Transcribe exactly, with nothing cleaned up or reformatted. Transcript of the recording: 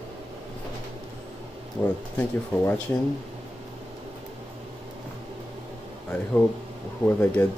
Well, thank you for watching. I hope whoever gets